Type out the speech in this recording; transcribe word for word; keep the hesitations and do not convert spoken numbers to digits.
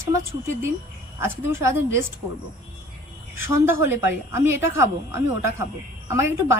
আমার ছুটির দিন, আজকে তুমি সারাদিন রেস্ট করবো। সন্ধ্যা হলে পারি আমি এটা খাবো, আমি ওটা খাবো, আমাকে একটু।